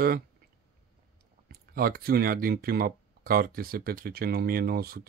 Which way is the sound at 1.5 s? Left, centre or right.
Right.